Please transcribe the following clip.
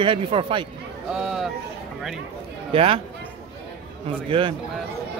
Your head before a fight? I'm ready. Yeah? That's good.